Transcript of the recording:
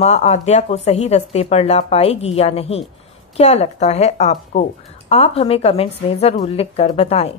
माँ आद्या को सही रास्ते पर ला पाएगी या नहीं? क्या लगता है आपको? आप हमें कमेंट्स में ज़रूर लिखकर बताएं।